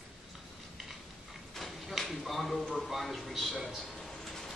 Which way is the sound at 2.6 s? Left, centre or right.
Centre.